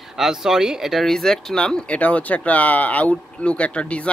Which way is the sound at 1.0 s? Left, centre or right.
Centre.